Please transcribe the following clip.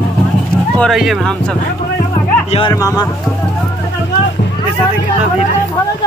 और ये हम सब, ये हमारे मामा, जैसे कितना भीड़ है।